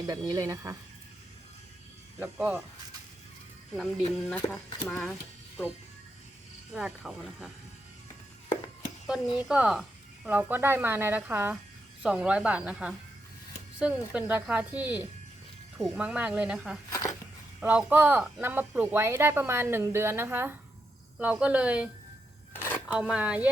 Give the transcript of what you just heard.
แบบนี้เลยนะคะ แล้วก็ นำดินนะคะ มากลบ รากเขานะคะ ต้นนี้ก็เราก็ได้มาในราคา 200 บาทนะคะ ซึ่งเป็นราคาที่ ถูกมากๆเลยนะคะ เราก็นำมาปลูกไว้ได้ประมาณ 1 เดือนนะคะ เราก็เลย เอามาแยก